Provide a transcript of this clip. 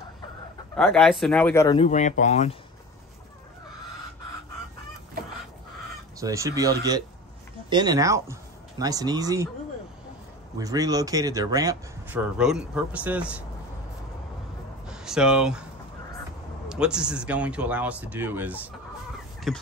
All right, guys, so now we got our new ramp on. So they should be able to get in and out nice and easy. We've relocated their ramp for rodent purposes. So what this is going to allow us to do is